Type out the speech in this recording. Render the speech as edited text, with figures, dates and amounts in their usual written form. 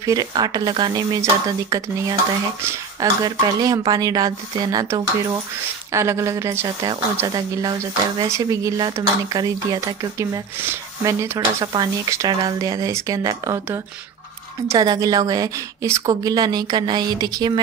फिर आटा लगाने में ज़्यादा दिक्कत नहीं आता है। अगर पहले हम पानी डाल देते हैं ना तो फिर वो अलग अलग रह जाता है और ज़्यादा गीला हो जाता है। वैसे भी गीला तो मैंने कर ही दिया था क्योंकि मैंने थोड़ा सा पानी एक्स्ट्रा डाल दिया था इसके अंदर और तो ज़्यादा गीला हो गया है। इसको गीला नहीं करना है। ये देखिए।